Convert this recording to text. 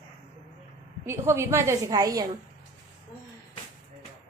โควิดมาเจ้าสิขายอีหยัง